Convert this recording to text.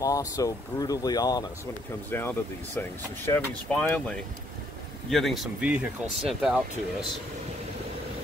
Also brutally honest when it comes down to these things. So Chevy's finally getting some vehicles sent out to us.